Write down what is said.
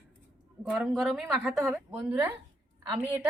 গরম গরমই মাখাতে হবে। বন্ধুরা, আমি এটা